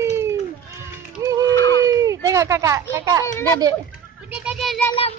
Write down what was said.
Tengok kakak, kakak, dedek. Udah tadi dalam.